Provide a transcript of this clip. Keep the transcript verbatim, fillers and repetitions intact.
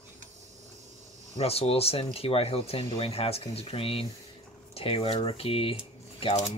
Russell Wilson, T Y. Hilton, Dwayne Haskins Green, Taylor rookie, Gallum.